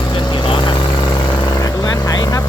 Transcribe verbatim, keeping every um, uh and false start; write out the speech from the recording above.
เคลื่อนสี่ล้อครับ ดูงานไถครับ